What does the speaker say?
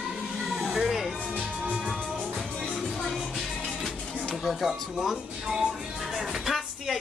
Here it is. We're going to go up to 1. Capacity.